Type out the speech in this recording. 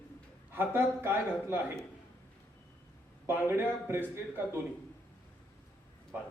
हातात काय घातलं आहे? बांगड्या, ब्रेसलेट का दोन्ही?